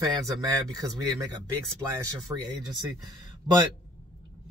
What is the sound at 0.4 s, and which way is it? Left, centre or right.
Speech, centre.